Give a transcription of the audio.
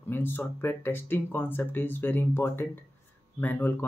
Means software testing concept is very important, manual.